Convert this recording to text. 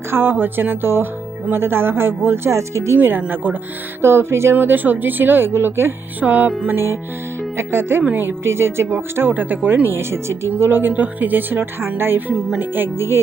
খাওয়া হচ্ছে না। তো আমাদের দাদাভাই বলছে আজকে ডিমই রান্না করো। তো ফ্রিজের মধ্যে সবজি ছিল, এগুলোকে সব মানে একটাতে মানে ফ্রিজের যে বক্সটা ওটাতে করে নিয়ে এসেছি। ডিমগুলো কিন্তু ফ্রিজে ছিল ঠান্ডা, মানে একদিকে।